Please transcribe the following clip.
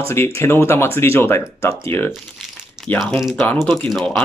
祭り、毛の歌祭り状態だったっていう。いや、ほんとあの時の、あ